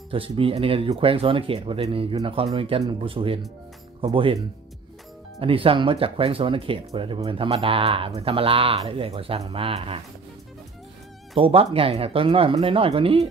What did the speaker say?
ກໍຊິມີ ອັນນີ້ກໍຢູ່ແຂວງສະຫວັນນະເຂດພຸ້ນເດ້ນີ້ ຢູ່ນະຄອນຫຼວງວຽງຈັນບໍ່ສູ່ເຫັນ ຂ້ອຍບໍ່ເຫັນ. ອັນນີ້ສັ່ງມາຈາກແຂວງສະຫວັນນະເຂດພຸ້ນເດ້ ບໍ່ແມ່ນທຳມະດາ ບໍ່ແມ່ນທຳມະດາເດ້ ເອື້ອຍຂ້ອຍສັ່ງມາຮະ. ໂຕບັກໃຫຍ່ຮະ ຕອນນ້ອຍມັນນ້ອຍໆກວ່ານີ້.